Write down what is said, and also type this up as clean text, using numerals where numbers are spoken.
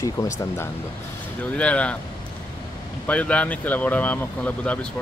Come sta andando? Devo dire, era un paio d'anni che lavoravamo con l'Abu Dhabi Sport.